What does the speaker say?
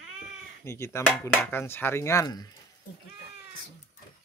Ini kita menggunakan saringan.